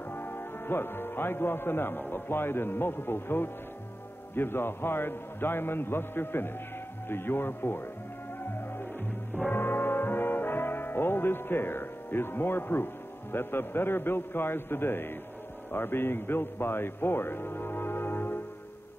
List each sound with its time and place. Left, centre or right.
0.1 s speech: left
8.5 s music: left
9.5 s brass instrument: left
15.7 s a man's voice: left